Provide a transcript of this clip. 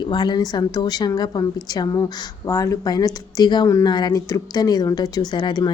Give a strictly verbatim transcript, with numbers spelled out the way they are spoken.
వాళ్ళని సంతోషంగా పంపించాము, వాళ్ళు పైన తృప్తిగా ఉన్నారని తృప్తి అనేది ఉంటుంది చూసారా, అది.